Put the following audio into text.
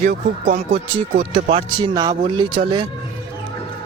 খুব কম করছি, করতে পারছি না বললেই চলে।